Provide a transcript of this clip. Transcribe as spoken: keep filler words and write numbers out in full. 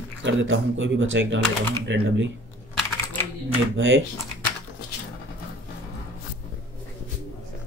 कर देता हूँ, कोई भी बच्चा एक डाल लेता हूँ रैंडमली, निर्भय।